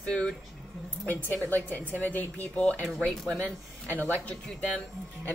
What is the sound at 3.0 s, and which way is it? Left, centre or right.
Speech, centre.